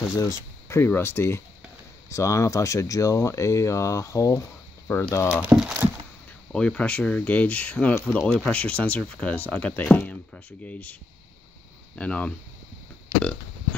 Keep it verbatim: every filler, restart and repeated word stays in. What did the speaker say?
Because it was pretty rusty. So I don't know if I should drill a uh, hole for the oil pressure gauge, no, for the oil pressure sensor, because I got the A M pressure gauge, and um.